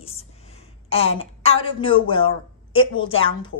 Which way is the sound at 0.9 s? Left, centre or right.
Centre.